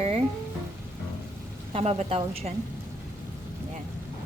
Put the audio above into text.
Tama ba tawag dyan? Ayan.